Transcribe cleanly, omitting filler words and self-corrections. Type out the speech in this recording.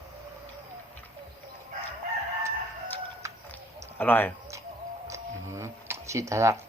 อร่อย ฉีดทะลัก